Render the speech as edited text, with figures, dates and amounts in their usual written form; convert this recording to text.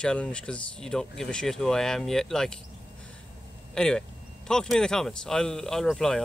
Challenge because you don't give a shit who I am yet. Like, anyway, talk to me in the comments. I'll reply.